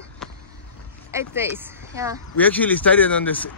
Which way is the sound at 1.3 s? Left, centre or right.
Centre.